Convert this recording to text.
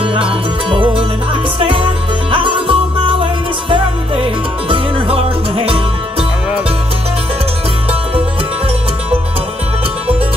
It's more than I can stand. I'm on my way this very day to win her heart and hand. I love it.